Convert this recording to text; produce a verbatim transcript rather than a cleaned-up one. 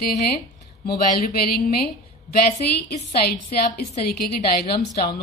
हैं mobile repairing में, वैसे ही इस साइट से आप इस तरीके के डायग्राम्स डाउनलोड।